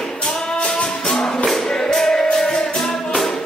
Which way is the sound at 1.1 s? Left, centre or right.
Left.